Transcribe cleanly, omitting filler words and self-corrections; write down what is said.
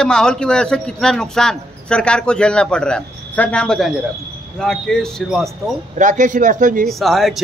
माहौल की वजह से कितना नुकसान सरकार को झेलना पड़ रहा है। सर नाम बताएं जरा। राकेश श्रीवास्तव। राकेश श्रीवास्तव जी, सहायक।